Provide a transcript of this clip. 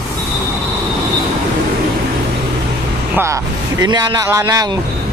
Wah, ini anak lanang.